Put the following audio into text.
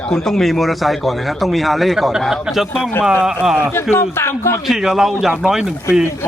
คุณต้องมีมอเตอร์ไซค์ก่อนนะครับ ต้องมีฮาร์เลย์ก่อนนะ จะต้องมาคือต้องมาขี่กับเราอย่างน้อย1 ปี